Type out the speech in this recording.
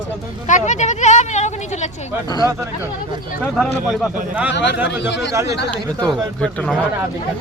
কাকিমা যাবে তো, আমি ওকে নিয়ে চলে যাচ্ছি। এই তো গেটটা নামা।